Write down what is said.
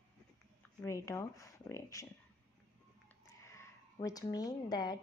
Rate of reaction, which mean that